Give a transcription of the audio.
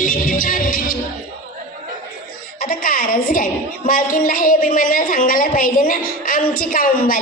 आता कारच घ्यावी. मालकीनला हे अभिमानानं सांगायला पाहिजे ना, आमची कामवाली.